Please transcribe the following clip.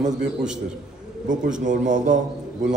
Bir kuştur. Bu kuş normalde.